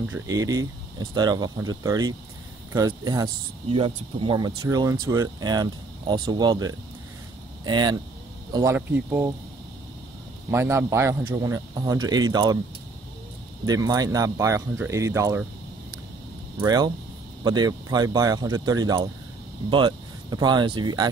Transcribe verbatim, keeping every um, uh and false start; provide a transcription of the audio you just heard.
hundred eighty instead of a hundred thirty, because it has you have to put more material into it and also weld it. And a lot of people might not buy a hundred eighty dollar they might not buy a hundred eighty dollar rail, but they'll probably buy a hundred thirty dollar. But the problem is if you actually